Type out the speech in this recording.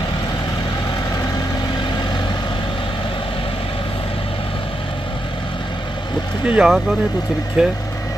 어떻게 야간에도 저렇게.